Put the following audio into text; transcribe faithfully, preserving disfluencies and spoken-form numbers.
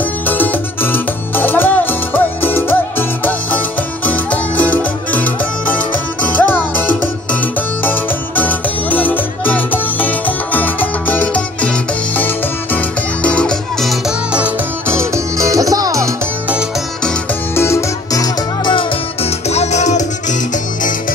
¡Báilale! ¡Hey, hey! ¡Ya! ¡Eso!